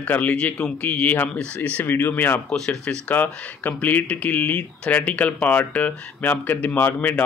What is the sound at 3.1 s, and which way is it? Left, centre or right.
Speech, left.